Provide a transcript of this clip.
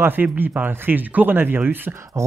Affaibli par la crise du coronavirus,